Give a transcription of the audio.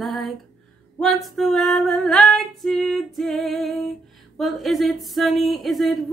Like, what's the weather like today? Well, is it sunny? Is it